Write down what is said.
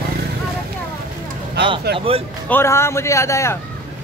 हाँ बोल। और हाँ मुझे याद आया।